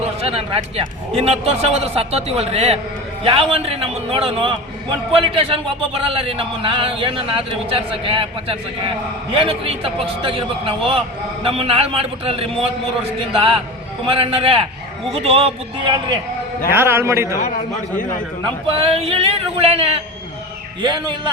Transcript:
ವರ್ಷ ನನ್ನ ರಾಜಕೀಯ, ಇನ್ನು 10 ವರ್ಷ ಹೋದ್ರೆ ಸತ್ತೋತೀವಲ್ರಿ. ಯಾವನ್ರಿ ನಮ್ಮನ್ನ ನೋಡೋನು? ಒಂದು ಪೊಲೀಸ್ ಸ್ಟೇಷನ್ಗೆ ಒಬ್ಬ ಬರಲ್ಲ ರೀ ನಮ್ಮನ್ನ. ಏನನ್ನ ಆದ್ರೆ ವಿಚಾರ್ಸಕ್ಕೆ ಪಚಾರ್ಸಕ್ಕೆ. ಏನಕ್ಕೆ ರೀ ಇಂಥ ಪಕ್ಷದಾಗಿರ್ಬೇಕು ನಾವು? ನಮ್ಮನ್ನ ಹಾಳು ಮಾಡ್ಬಿಟ್ರಲ್ರಿ 33 ವರ್ಷದಿಂದ. ಕುಮಾರಣ್ಣರೇ, ಉಗಿದು ಬುದ್ಧಿ ಹೇಳ್ರಿ. ಯಾರು ಹಾಳು ಮಾಡಿದ್ದು? ನಮ್ಮ ಈ ಲೀಡ್ರುಗಳೇನೆ, ಏನು ಇಲ್ಲ.